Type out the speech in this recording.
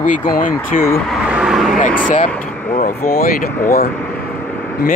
We going to accept or avoid or